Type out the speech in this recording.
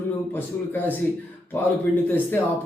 పశువులు కాసి పాలు పిండి తెస్తే ఆ